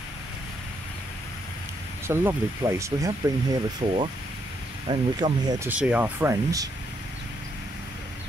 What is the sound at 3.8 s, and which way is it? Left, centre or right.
Speech, right.